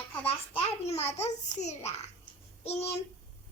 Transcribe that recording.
Arkadaşlar, benim adım Sıra. Benim